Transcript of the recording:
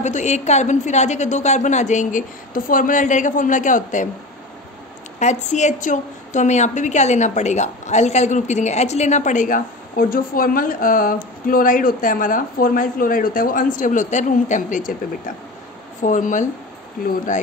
पे तो एक कार्बन फिर आ जाएगा, दो कार्बन आ जाएंगे। तो फॉर्मल एल्डिहाइड का फॉर्मूला क्या होता है, HCHO। तो हमें यहाँ पे भी क्या लेना पड़ेगा, अल्काइल ग्रुप की जगह H लेना पड़ेगा। और जो फॉर्मल क्लोराइड होता है हमारा, फॉर्माइल क्लोराइड होता है, वो अनस्टेबल होता है रूम टेम्परेचर पे बेटा, फॉर्मल क्लोराइड।